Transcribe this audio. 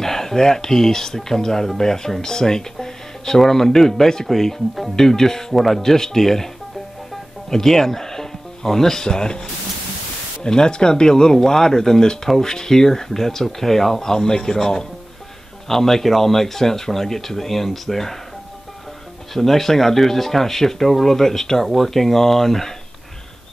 That piece that comes out of the bathroom sink. So what I'm going to do is basically do just what I just did again on this side. And that's going to be a little wider than this post here, but that's okay. I'll make it all make sense when I get to the ends there. So the next thing I'll do is just kind of shift over a little bit and start working on